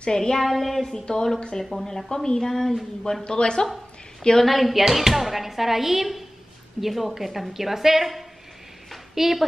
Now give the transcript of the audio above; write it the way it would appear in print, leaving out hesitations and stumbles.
Cereales y todo lo que se le pone a la comida y bueno, todo eso. Quiero una limpiadita, organizar ahí. Y es lo que también quiero hacer. Y pues